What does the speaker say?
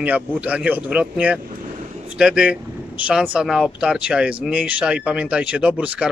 But, a nie odwrotnie. Wtedy szansa na obtarcia jest mniejsza i pamiętajcie, dobór skarpetek.